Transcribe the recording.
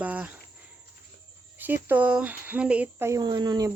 Ito, maliit pa yung ano niya.